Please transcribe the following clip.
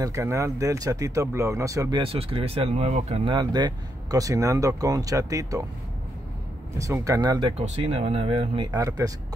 El canal del Chatito Blog. No se olvide suscribirse al nuevo canal de Cocinando con Chatito. Es un canal de cocina, van a ver mis artes.